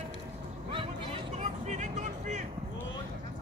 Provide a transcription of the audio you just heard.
Hinten spielen, hinten spielen!